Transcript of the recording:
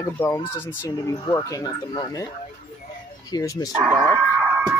Bones doesn't seem to be working at the moment. Here's Mr. Dark.